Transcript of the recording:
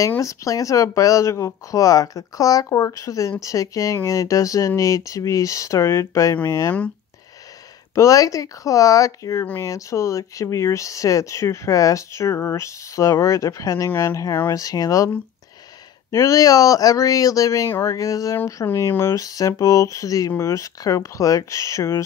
Plants have a biological clock. The clock works within ticking and it doesn't need to be started by man. But like the clock, your mantle, it can be reset to faster or slower depending on how it's handled. Nearly every living organism, from the most simple to the most complex, shows